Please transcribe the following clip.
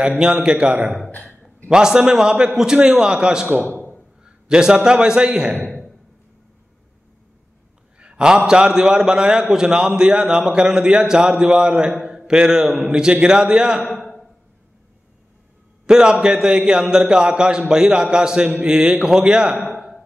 अज्ञान के कारण। वास्तव में वहां पे कुछ नहीं हुआ, आकाश को जैसा था वैसा ही है। आप चार दीवार बनाया, कुछ नाम दिया, नामकरण दिया, चार दीवार फिर नीचे गिरा दिया, फिर आप कहते हैं कि अंदर का आकाश बहिर् आकाश से एक हो गया।